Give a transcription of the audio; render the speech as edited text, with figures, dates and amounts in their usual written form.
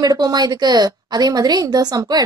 எடுப்போமா இதுக்கு? அதே மாதிரி இந்த சம்க்கும்.